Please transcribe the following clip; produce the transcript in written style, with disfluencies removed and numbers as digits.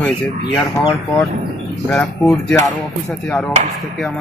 হয়েছে। ভিআর হওয়ার পর ব্যারাকপুর যে আরও অফিস আছে, আরও অফিস থেকে।